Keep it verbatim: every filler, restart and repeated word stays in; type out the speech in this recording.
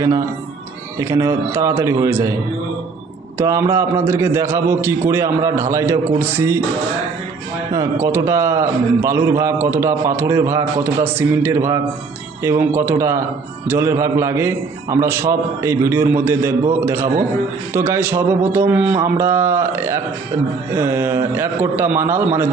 না, এখানে তাড়াতাড়ি হয়ে যায়। তো আমরা আপনাদেরকে দেখাবো কি করে আমরা ঢালাইটা করছি, হ্যাঁ, কতটা বালুর ভাগ, কতটা পাথরের ভাগ, কতটা সিমেন্টের ভাগ এবং কতটা জলের ভাগ লাগে, আমরা সব এই ভিডিওর মধ্যে দেখব, দেখাবো। তো গাই, সর্বপ্রথম আমরা এক এক কোট্টা মানাল মানে।